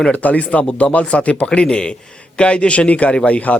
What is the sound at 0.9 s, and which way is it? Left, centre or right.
Speech, left.